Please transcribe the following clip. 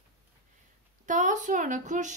Daha sonra kurşun.